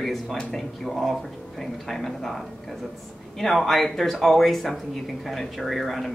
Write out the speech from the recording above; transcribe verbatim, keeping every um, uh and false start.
Useful. I thank you all for putting the time into that, because it's, you know, I there's always something you can kind of jury around and